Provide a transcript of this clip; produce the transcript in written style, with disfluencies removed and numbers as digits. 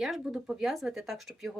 Я ж буду пов'язувати так, щоб його